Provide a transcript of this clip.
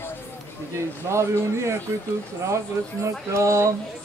И ќе избави оние кои те од страх пред смртта.